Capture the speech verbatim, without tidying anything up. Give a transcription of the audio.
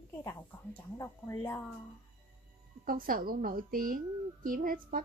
Cái đầu con chẳng đâu con lo. Con sợ con nổi tiếng chiếm hết spot.